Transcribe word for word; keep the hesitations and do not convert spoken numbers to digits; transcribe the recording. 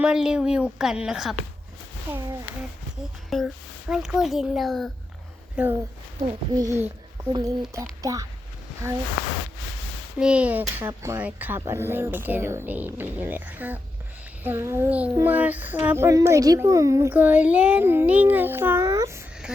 มารีวิวกันนะครับ มันกูดินโน โนปูวีคุณดินจับจับ นี่ครับมาครับอันใหม่ไม่จะดูในนี้เลย ครับ มาครับอันใหม่ที่ผมเคยเล่นนี่ไงครับ